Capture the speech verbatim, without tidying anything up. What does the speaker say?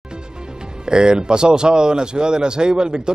El pasado sábado en la ciudad de La Ceiba, el Victoria.